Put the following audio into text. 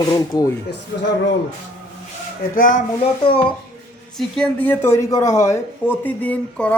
Role কই? Special roll এটা মূলত চিকেন দিয়ে তৈরি করা হয়, প্রতিদিন করা।